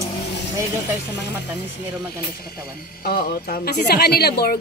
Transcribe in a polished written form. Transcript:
Mahilig daw tayo sa mga matamis, meron maganda sa katawan. Oo, tama. Kasi sa kanila, Borg,